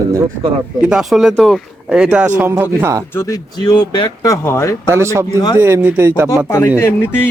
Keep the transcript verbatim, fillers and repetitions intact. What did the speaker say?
রোধ করার জন্য। কিন্তু আসলে তো এটা সম্ভব না। যদি জিও ব্যাগটা হয় তাহলে সব দিক দিয়ে এমনিতেই তাপমাত্রা পানিতে এমনিতেই।